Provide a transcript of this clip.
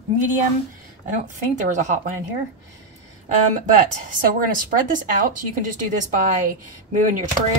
Medium. I don't think there was a hot one in here. But so we're going to spread this out. You can just do this by moving your tray.